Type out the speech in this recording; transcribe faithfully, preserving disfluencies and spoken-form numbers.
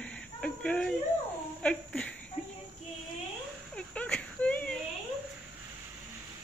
Okay. Okay. Are you okay? Okay.